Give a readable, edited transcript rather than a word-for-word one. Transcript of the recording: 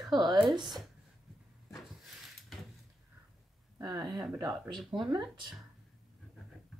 Because I have a doctor's appointment.